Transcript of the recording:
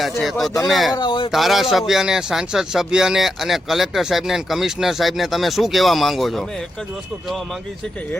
છે તો તમે ધારાસભ્યને, સાંસદ સભ્યને અને કલેક્ટર સાહેબને અને કમિશનર સાહેબને તમે શું કહેવા માંગો છો? અમે એક જ વસ્તુ કહેવા માંગીએ છીએ કે.